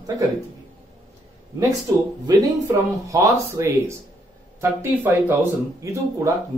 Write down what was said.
ಅಂತ ಕರಿತೀವಿ. Next, winning from horse race 35,000, ಇದು ಕೂಡ.